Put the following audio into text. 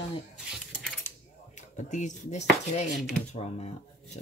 But this today I'm going to throw them out.